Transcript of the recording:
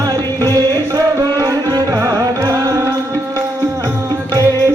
కేశవాన Radha.